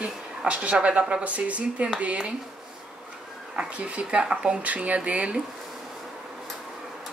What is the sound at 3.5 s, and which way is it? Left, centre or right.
Speech, right.